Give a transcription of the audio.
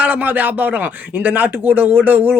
தாராளமாக வியாபாரம் இந்த நாட்டு கூட.